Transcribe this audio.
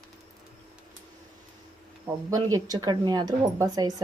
ಒಬ್ಬನಿಗೆ ಹೆಚ್ಚು ಕಡಿಮೆ ಆದರೂ ಒಬ್ಬ ಸಹಿಸ.